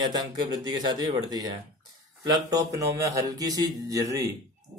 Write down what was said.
नियतांक वृद्धि के साथ भी बढ़ती है। प्लग टॉप पिनों में हल्की सी झिर्री।